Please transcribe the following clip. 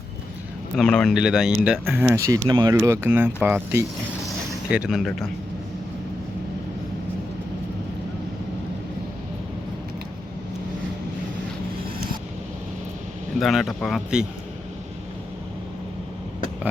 നമ്മുടെ വണ്ടിയിൽ ഇതാ ഇതിന്റെ ഷീറ്റിന്റെ മുകളിൽ വെക്കുന്ന പാത്തി കയറ്റുന്നുണ്ട് കേട്ടോ. ഇതാണ് കേട്ടോ പാത്തി.